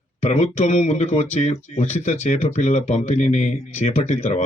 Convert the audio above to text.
ప్రభుత్వము ముందుకు వచ్చి ఉచిత చేప పిల్లల పంపిణీని చేపట్టిన తర్వాత.